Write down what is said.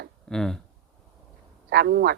เออ สามงวด